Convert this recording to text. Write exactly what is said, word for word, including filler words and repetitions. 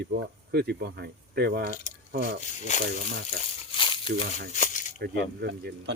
บ่คือสิบ่ให้แต่ว่าพอว่าไปว่ามากอะถือว่าให้ก็เย็นเริ่มเย็น